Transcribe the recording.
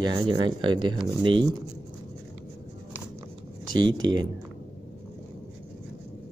យើងអាចឲ្យឧទាហរណ៍ 你几点。